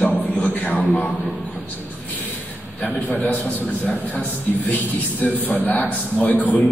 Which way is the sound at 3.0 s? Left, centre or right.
Left.